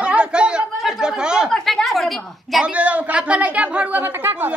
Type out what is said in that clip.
देखो। छोड़ दी जादी। आपका लड़का भरुआ बता का कर।